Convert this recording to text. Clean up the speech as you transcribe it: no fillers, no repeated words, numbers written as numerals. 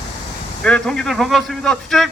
네, 동지들 반갑습니다. 투쟁!